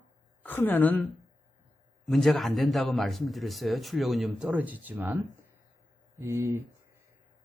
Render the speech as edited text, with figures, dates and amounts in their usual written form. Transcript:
크면은 문제가 안 된다고 말씀드렸어요. 출력은 좀 떨어지지만 이.